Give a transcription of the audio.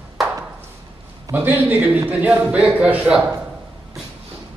Модельный гамильтониан БКШ.